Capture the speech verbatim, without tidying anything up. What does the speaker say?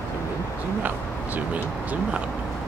Zoom in, zoom out, zoom in, zoom out.